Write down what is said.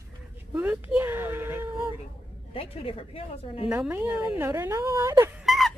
Look, y'all. Oh, yeah, they pretty. They two different pillows, right now. No, ma'am. No, they're not.